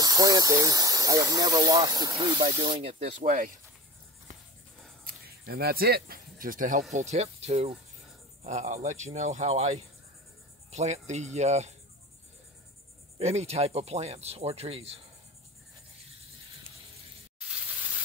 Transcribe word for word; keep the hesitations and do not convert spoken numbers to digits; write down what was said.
Planting, I have never lost a tree by doing it this way. And that's it. Just a helpful tip to uh, let you know how I plant the uh, any type of plants or trees.